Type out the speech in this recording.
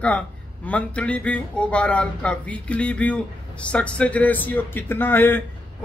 का monthly view, overall का weekly view, success ratio कितना है।